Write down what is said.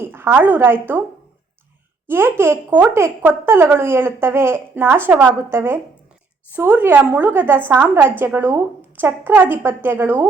ಹಾಳೂರಾಯಿತು? ಏಕೆ ಕೋಟೆ ಕೊತ್ತಲಗಳು ಏಳುತ್ತವೆ, ನಾಶವಾಗುತ್ತವೆ? ಸೂರ್ಯ ಮುಳುಗದ ಸಾಮ್ರಾಜ್ಯಗಳು, ಚಕ್ರಾಧಿಪತ್ಯಗಳು.